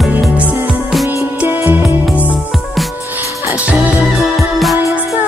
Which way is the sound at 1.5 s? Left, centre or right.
Right.